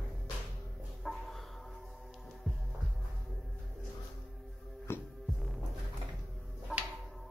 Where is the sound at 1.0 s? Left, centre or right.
Centre.